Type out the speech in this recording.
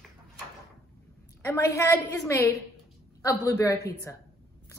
And my head is made of blueberry pizza.